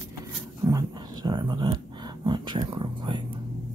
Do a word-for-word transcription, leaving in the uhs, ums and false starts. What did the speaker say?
I'm gonna, sorry about that. I'm gonna check real quick.